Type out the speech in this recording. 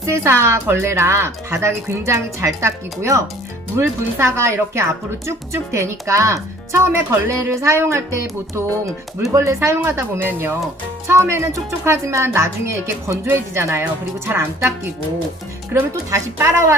옥세사 걸레라 바닥이 굉장히 잘 닦이고요. 물 분사가 이렇게 앞으로 쭉쭉 되니까 처음에 걸레를 사용할 때 보통 물걸레 사용하다 보면요, 처음에는 촉촉하지만 나중에 이렇게 건조해지잖아요. 그리고 잘 안 닦이고 그러면 또 다시 빨아와.